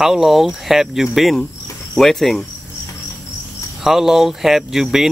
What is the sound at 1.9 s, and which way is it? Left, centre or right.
Cricket, centre.